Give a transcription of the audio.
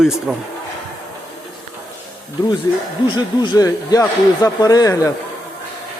Быстро. Друзі, дуже-дуже дякую за перегляд.